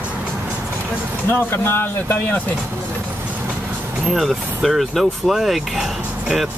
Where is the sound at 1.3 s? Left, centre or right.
Left.